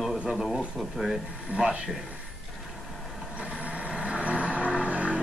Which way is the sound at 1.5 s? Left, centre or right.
Centre.